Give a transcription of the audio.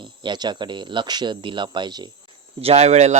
याच्याकडे लक्ष दिलं पाहिजे. ज्या वेळेला.